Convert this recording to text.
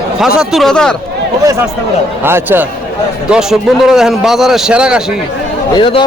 75,000। আচ্ছা দর্শক বন্ধুরা দেখেন বাজারে সেরা খাসি এটা তো।